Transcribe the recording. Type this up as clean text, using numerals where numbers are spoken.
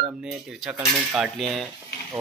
हमने तिरछा करने काट लिए हैं।